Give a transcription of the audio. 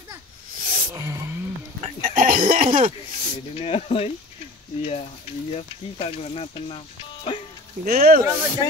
এটা ওই ইয়া ইয়া কি পাগলা না তোর নাম?